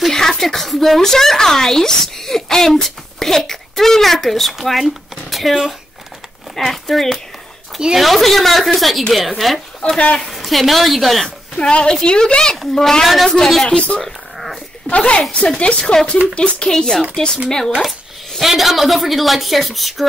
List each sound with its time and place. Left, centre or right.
0.0 s speech: centre
9.8 s a woman's voice: left
10.2 s speech: centre
11.2 s a woman's voice: centre
14.0 s a sound: centre
14.9 s a woman's voice: left
15.8 s a woman's voice: centre
18.4 s speech: centre